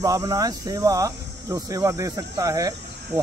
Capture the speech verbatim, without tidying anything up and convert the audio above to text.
भावना है, सेवा जो सेवा दे सकता है। वो।